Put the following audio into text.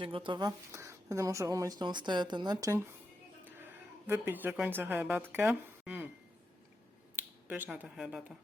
Gotowa. Wtedy muszę umyć tą stertę naczyń. Wypić do końca herbatkę. Pyszna ta herbata.